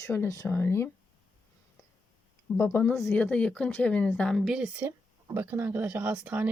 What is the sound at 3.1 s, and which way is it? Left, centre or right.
Speech, left.